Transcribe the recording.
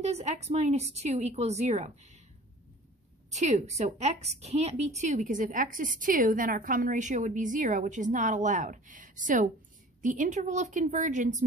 Does x minus 2 equal 0? 2. So x can't be 2 because if x is 2, then our common ratio would be 0, which is not allowed. So the interval of convergence